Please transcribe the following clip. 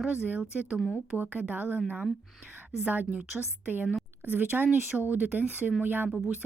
Морозилці, тому поки дали нам задню частину. Звичайно, що у дитинстві моя бабуся.